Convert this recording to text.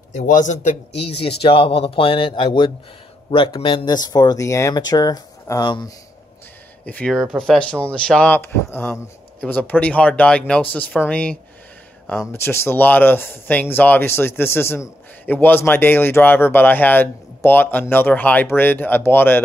It wasn't the easiest job on the planet. I would recommend this for the amateur. If you're a professional in the shop, it was a pretty hard diagnosis for me. It's just a lot of things. Obviously, this isn't, it was my daily driver, but I had bought another hybrid. I bought it.